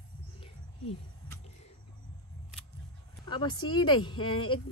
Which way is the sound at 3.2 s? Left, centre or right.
Centre.